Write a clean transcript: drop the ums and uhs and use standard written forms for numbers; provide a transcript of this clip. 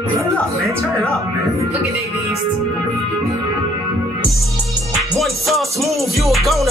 Turn it up, man. Turn it up, man. Look at Dave East. One false move, you a goner.